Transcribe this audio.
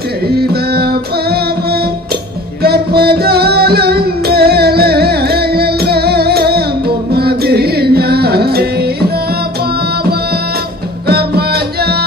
ചെയ്ത പാപം കർമ്മജാലങ്ങളെല്ലാം ദുർമതി ഞാൻ ചെയ്ത പാപ.